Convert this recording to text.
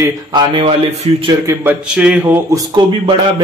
आने वाले फ्यूचर के बच्चे हो उसको भी बड़ा।